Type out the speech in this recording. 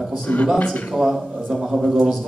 Taką symulację koła zamachowego rozwoju.